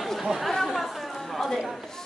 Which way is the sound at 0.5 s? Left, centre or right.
Centre.